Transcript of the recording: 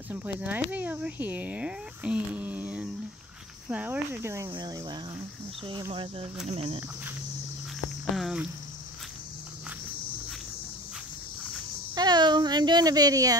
Some poison ivy over here, and flowers are doing really well. I'll show you more of those in a minute. Hello, I'm doing a video.